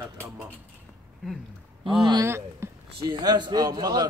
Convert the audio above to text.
Her mom. She has our mother.